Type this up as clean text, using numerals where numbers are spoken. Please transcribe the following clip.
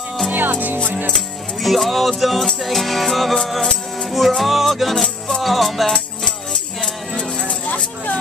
We all don't take cover, we're all gonna fall back in love again.